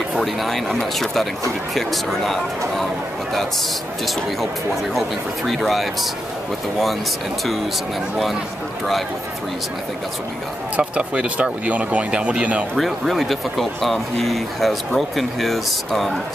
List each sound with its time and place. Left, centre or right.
0.1 s speech: centre
5.5 s speech: centre
10.8 s speech: centre
12.7 s speech: centre